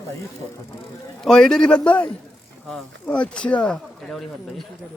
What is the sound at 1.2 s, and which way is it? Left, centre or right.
Speech, centre.